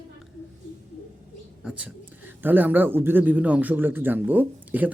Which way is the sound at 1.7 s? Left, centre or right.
Centre.